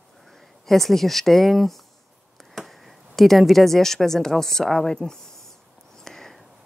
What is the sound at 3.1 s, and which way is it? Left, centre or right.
A woman's voice, centre.